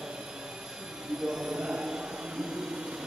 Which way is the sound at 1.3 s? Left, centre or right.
Centre.